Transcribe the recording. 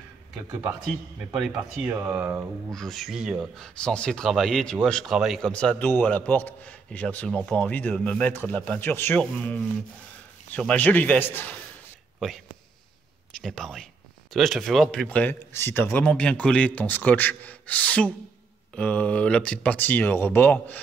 Quelques parties, mais pas les parties où je suis censé travailler. Tu vois, je travaille comme ça, dos à la porte, et j'ai absolument pas envie de me mettre de la peinture sur ma jolie veste. Oui, je n'ai pas envie. Tu vois, je te fais voir de plus près. Si tu as vraiment bien collé ton scotch sous la petite partie rebord.